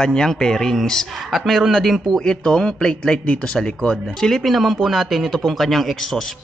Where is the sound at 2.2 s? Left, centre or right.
Centre.